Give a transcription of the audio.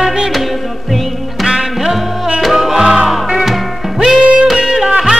Is a thing I know. We will.